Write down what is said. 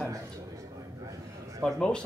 But most